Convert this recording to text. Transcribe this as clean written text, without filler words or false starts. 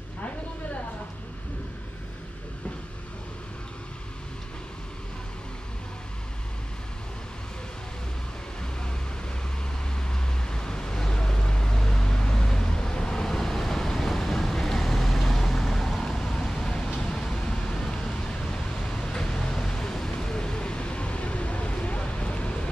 Hangi numara?